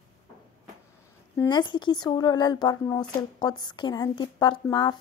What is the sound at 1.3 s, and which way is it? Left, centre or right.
Speech, centre.